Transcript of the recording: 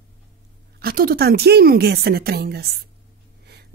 Ato do ta ndjejnë mungesën e trengës.